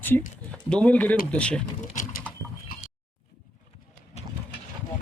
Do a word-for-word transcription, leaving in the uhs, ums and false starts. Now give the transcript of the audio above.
দোমেল গেটের উদ্দেশ্যে।